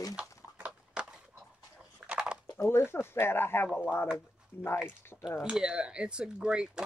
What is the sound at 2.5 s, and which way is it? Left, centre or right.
Speech, left.